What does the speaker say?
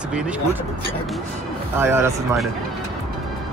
Nicht gut? Ah ja, das sind meine.